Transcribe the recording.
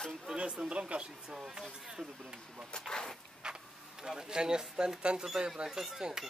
To nie jest ten bramkarz i co wtedy bronił chyba. Ten tutaj obrońca jest cienki.